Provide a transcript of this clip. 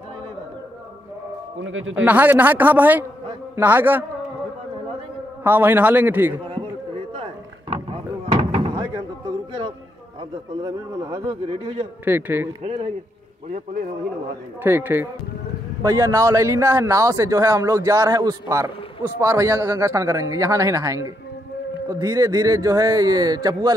नहा कहाँ पर है? नहा का? हाँ वहीं नहा लेंगे, ठीक है। बराबर रहता है। आप लोग नहाए के हम तब तक रुके रहो, आप 10-15 मिनट में नहा धो के रेडी हो जाए। ठीक ठीक, खड़े रहेंगे, बढ़िया प्लेन है, वहीं नहा देंगे। ठीक ठीक। भैया नाव ले लेना है, नाव से जो है हम लोग जा रहे हैं उस पार, उस पार भैया गंगा स्नान करेंगे, यहाँ नहीं नहाएंगे। तो धीरे धीरे जो है ये चपुआ।